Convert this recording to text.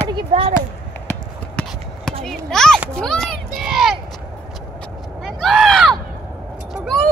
To get better. You're not doing this! Let go!